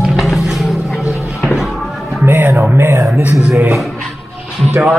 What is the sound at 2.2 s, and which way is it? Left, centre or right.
Music, right.